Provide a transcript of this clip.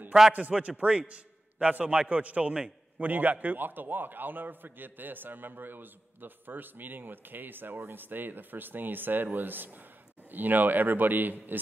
Practice what you preach. That's what my coach told me. What do you got, Coop? Walk the walk. I'll never forget this. I remember it was the first meeting with Case at Oregon State. The first thing he said was, you know, everybody is